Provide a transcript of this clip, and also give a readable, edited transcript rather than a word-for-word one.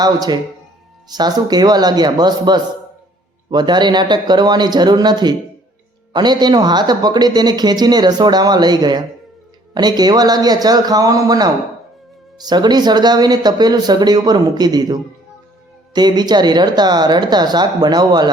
તાવ છે. સાસુ કહેવા લાગ્યા, બસ બસ, વધારે નાટક કરવાની જરૂર નથી. અને તેનો હાથ પકડી તેને ખેંચીને રસોડામાં લઈ ગયા અને કહેવા લાગ્યા, ચાલ ખાવાનું બનાવું. સગડી સળગાવીને તપેલું સગડી ઉપર મૂકી દીધું. તે બિચારી રડતા રડતા શાક બનાવવા.